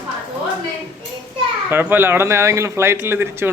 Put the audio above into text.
കുഴപ്പമില്ല, അവിടെ നിന്ന് ഏതെങ്കിലും ഫ്ലൈറ്റിൽ തിരിച്ചു.